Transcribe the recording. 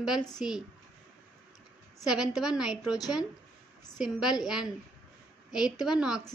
C. Seventh one nitrogen, symbol N. Eighth one oxygen.